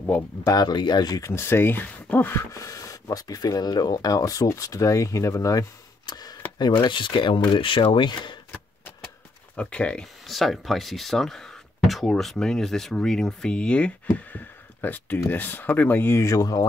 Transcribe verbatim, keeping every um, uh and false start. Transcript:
Well, badly, as you can see. Must be feeling a little out of sorts today, you never know. Anyway, let's just get on with it, shall we? Okay, so Pisces Sun, Taurus Moon, is this reading for you? Let's do this. I'll do my usual.